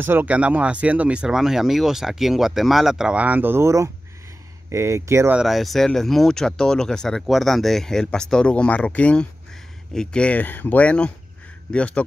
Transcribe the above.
Eso es lo que andamos haciendo, mis hermanos y amigos, aquí en Guatemala, trabajando duro. Quiero agradecerles mucho a todos los que se recuerdan del pastor Hugo Marroquín y que bueno, Dios toca.